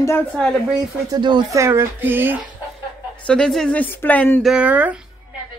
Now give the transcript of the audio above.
Outside briefly to do therapy. So this is the Splendor.